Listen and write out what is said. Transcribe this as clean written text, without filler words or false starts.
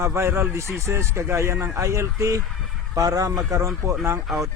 Viral diseases kagaya ng ILT para magkaroon po ng